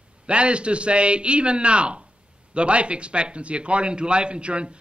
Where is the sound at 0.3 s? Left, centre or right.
Right.